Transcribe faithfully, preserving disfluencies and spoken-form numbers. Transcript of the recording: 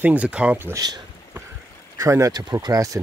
Things accomplished. Try not to procrastinate.